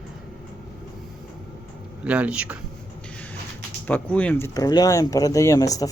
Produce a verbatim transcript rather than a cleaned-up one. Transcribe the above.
Лялечка. Пакуємо, відправляємо, передаємо естафету.